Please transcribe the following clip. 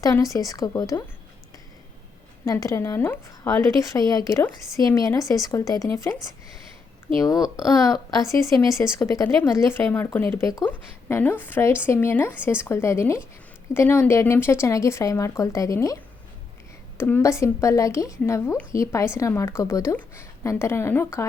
ಸೇರಿಸ್ಕೋಬೋದು. ನಂತರ ನಾನು already fry ಆಗಿರೋ ಸೇಮಿಯಾನ ಸೇರಿಸ್ಕೊಳ್ತಾ ಇದ್ದೀನಿ ಫ್ರೆಂಡ್ಸ್. ನೀವು ಹಸಿ ಸೇಮಿಯಾ ಸೇರಿಸ್ಕೋಬೇಕಂದ್ರೆ ಮೊದಲೇ ಫ್ರೈ ಮಾಡ್ಕೊಂಡಿರಬೇಕು. ನಾನು ಫ್ರೈಡ್ ಸೇಮಿಯಾನ ಸೇರಿಸ್ಕೊಳ್ತಾ ಇದ್ದೀನಿ. ಇದನ್ನು ಒಂದು 2 ನಿಮಿಷ ಚೆನ್ನಾಗಿ ಫ್ರೈ ಮಾಡ್ಕೊಳ್ತಾ ಇದ್ದೀನಿ. ತುಂಬ ಸಿಂಪಲ್ಲಾಗಿ ನಾವು ಈ ಪಾಯಸನ ಮಾಡ್ಕೋಬೋದು. ನಂತರ ನಾನು ಕಾಯಿ.